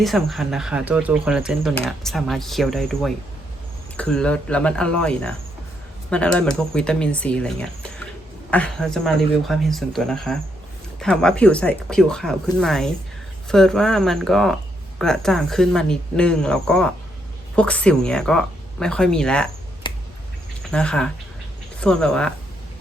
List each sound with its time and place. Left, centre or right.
0.0 s speech: centre
19.9 s bird: centre
20.7 s speech: centre